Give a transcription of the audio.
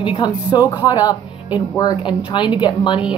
We become so caught up in work and trying to get money.